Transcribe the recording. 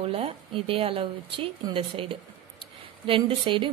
இதே அளவு வச்சு இந்த சைடு ரெண்டு சைடும்.